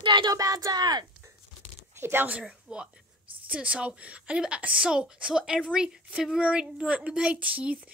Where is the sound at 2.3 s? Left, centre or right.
Right.